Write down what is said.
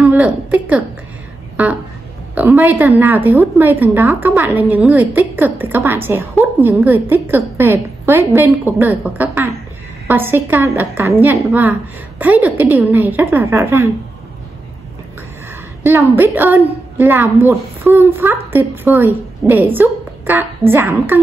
Lượng tích cực. Mây tầng nào thì hút mây tầng đó. Các bạn là những người tích cực thì các bạn sẽ hút những người tích cực về với bên cuộc đời của các bạn. Và Sika đã cảm nhận và thấy được cái điều này rất là rõ ràng. Lòng biết ơn là một phương pháp tuyệt vời để giúp giảm căng.